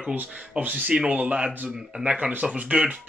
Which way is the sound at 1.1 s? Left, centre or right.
Right.